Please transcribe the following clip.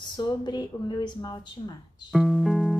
Sobre o meu esmalte mate.